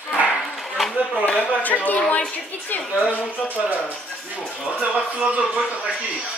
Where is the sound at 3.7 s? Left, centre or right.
Left.